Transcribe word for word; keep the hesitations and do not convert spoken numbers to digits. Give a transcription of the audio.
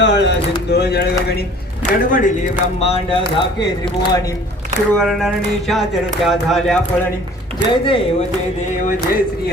सिंधू जळ गगनी गडबडिली ब्रह्मांड झाके त्रिभुवनी, सुरवर नरनिशाचरच्या झाल्या पळणी. जय देव जय देव जय श्री.